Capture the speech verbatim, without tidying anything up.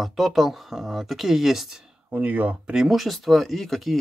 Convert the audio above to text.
Total. Какие есть у нее преимущества и какие